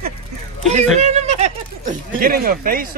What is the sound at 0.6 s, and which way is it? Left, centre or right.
Speech, centre.